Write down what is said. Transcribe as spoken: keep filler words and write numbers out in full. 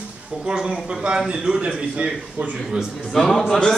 По кожному питанні людям, які хочуть виступити.